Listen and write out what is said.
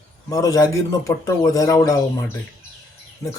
મારો જાગીરનો પટ્ટો વધારાવડાવવા માટે. ને.